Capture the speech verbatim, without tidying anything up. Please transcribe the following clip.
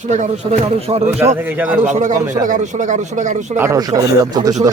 আঠারোশো টাকা, আঠারোশো টাকা, আঠারোশো আঠারোশো আঠারোশো টাকা, আঠারোশো টাকা, আঠারোশো টাকা, আঠারোশো টাকা, আঠারোশো টাকা। আঠারোশো টাকা নিলাম চলতেছে।